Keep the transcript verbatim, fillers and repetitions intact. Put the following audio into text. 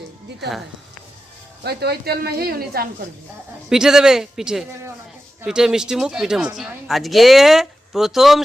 দিতে হয়। ওই তো ওই তেল মাহিই উনি চান করবে। পিঠে দেবে, পিঠে পিঠে মিষ্টি মুখ, পিঠে মুখ। আজকে প্রথম।